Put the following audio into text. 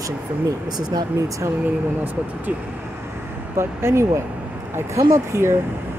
For me. This is not me telling anyone else what to do. But anyway, I come up here.